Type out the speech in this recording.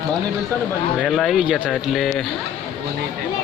વહેલા આવી ગયા હતા એટલે.